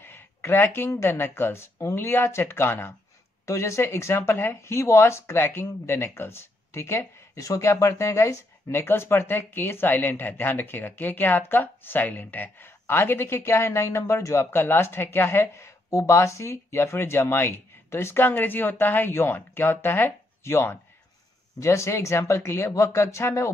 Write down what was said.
Cracking the knuckles, उंगलियां चटकाना। तो जैसे एग्जाम्पल है, he was cracking the knuckles, ठीक है। इसको क्या पढ़ते हैं गाइस? नकल्स पढ़ते हैं। के साइलेंट है, ध्यान रखिएगा, के क्या है आपका? साइलेंट है। आगे देखिए क्या है 9 नंबर जो आपका लास्ट है, क्या है? उबासी या फिर जमाई। तो इसका अंग्रेजी होता है यॉन। क्या होता है? यॉन। जैसे एग्जाम्पल के लिए, वह कक्षा में।